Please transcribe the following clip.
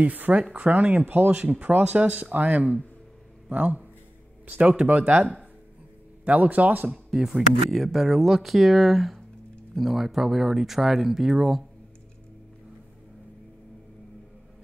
The fret crowning and polishing process, I am, well, stoked about that. That looks awesome. See if we can get you a better look here, even though I probably already tried in B-roll.